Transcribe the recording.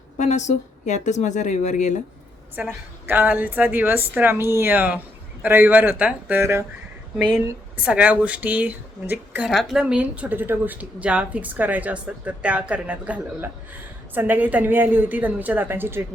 पण असो, यातच माझा रविवार गेला. चला, कालचा दिवस तर आम्ही रविवार होता, तर मेन सगळ्या गोष्टी म्हणजे घरातलं मेन छोट्या छोट्या गोष्टी ज्या फिक्स करायच्या असतात तर त्या करण्यात घालवला. संध्याकाळी तन्वी आली होती, तन्वीच्या दातांची ट्रीटमेंट.